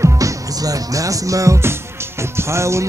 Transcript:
It's like mass amounts, they pile in.